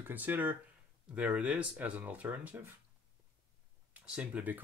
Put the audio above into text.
Consider. There it is as an alternative, simply because.